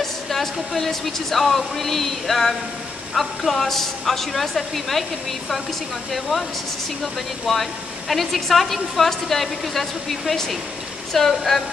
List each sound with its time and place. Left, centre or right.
0.0 s speech: centre
7.0 s a woman's voice: centre